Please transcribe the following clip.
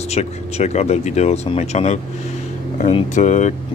Check other videos on my channel. And